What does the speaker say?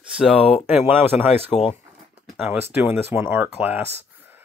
So, and when I was in high school, I was doing this one art class.